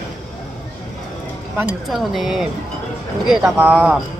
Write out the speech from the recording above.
16,000원에 고기에다가.